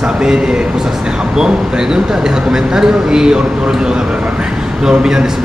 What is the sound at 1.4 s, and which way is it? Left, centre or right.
A man's voice, centre.